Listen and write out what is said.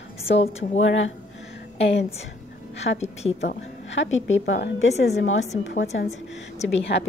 Salt water and happy people. Happy people. This is the most important, to be happy.